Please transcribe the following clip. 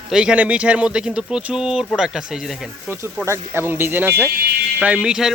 তো এইখানে মিঠাইয়ের মধ্যে কিন্তু প্রচুর প্রোডাক্ট আছে, এই যে দেখেন প্রচুর প্রোডাক্ট এবং ডিজাইন আছে প্রায় মিঠাইয়ের।